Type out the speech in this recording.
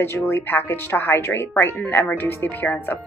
Individually packaged to hydrate, brighten, and reduce the appearance of